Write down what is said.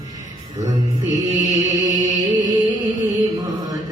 Vande.